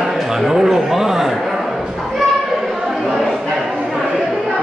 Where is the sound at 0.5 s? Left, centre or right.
Centre.